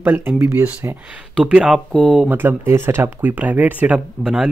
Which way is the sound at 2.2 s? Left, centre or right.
Right.